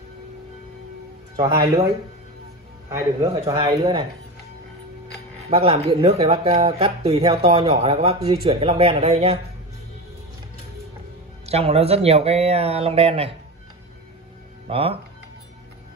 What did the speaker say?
Cho hai lưỡi, hai đường nước này cho hai lưỡi này. Bác làm điện nước thì bác cắt tùy theo to nhỏ là các bác di chuyển cái long đen ở đây nhá. Trong nó rất nhiều cái long đen này. Đó.